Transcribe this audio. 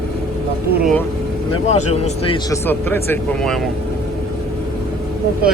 На туру не важив, ну стоїть 630, по-моєму. Ну, то.